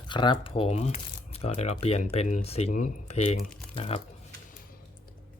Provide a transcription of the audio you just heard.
ครับผมก็เดี๋ยวเราเปลี่ยนเป็น sync เพลงนะครับ